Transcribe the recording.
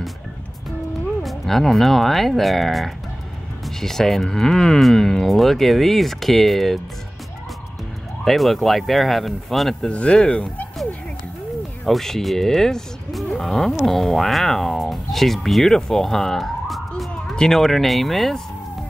I don't know either. She's saying, look at these kids. They look like they're having fun at the zoo. Oh, she is? Oh, wow. She's beautiful, huh? Yeah. Do you know what her name is?